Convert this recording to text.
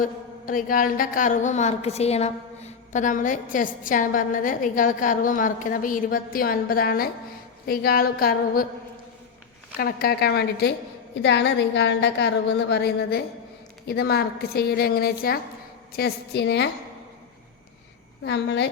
റിഗാളിന്റെ curve mark ചെയ്യണം. ഇപ്പം നമ്മൾ ചെസ്റ്റാണ് പറഞ്ഞത്, റിഗാൾ കർവ് മാർക്ക് ചെയ്യുന്നത്. അപ്പോൾ 29 റിഗാൾ കർവ് കണക്കാക്കാൻ വേണ്ടിയിട്ട്. ഇതാണ് റിഗാളിന്റെ കർവ് എന്ന് പറയുന്നത്. ഇത് മാർക്ക് ചെയ്യൽ എങ്ങനെയാ വെച്ചാൽ ചെസ്റ്റിനെ നമ്മൾ